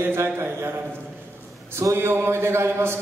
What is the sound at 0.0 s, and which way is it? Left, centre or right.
Speech, right.